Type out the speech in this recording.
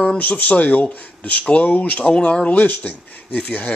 Terms of sale disclosed on our listing. If you have